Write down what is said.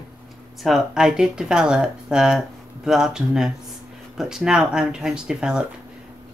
So I did develop the broadness, but now I'm trying to develop